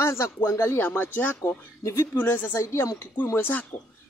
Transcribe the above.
Anza kuangalia macho yako ni vipi unaweza saidia Mkikuyu mwenzako.